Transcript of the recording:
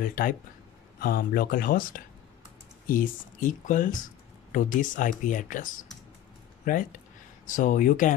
Will type localhost is equals to this IP address, right? So you can